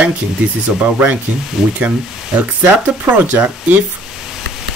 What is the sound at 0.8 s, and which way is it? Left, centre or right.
Speech, right.